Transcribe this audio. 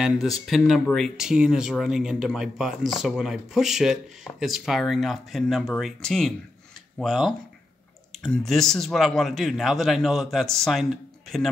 And this pin number 18 is running into my button, so when I push it, it's firing off pin number 18. Well, and this is what I want to do. Now that I know that that's signed pin